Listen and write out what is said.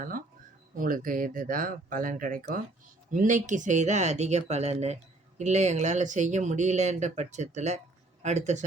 உங்களுக்கு இதுதான் பலன் கிடைக்கும். இன்றைக்கி செய்தால் அதிக பலன். இல்லை எங்களால் செய்ய முடியலன்ற பட்சத்தில் அடுத்த.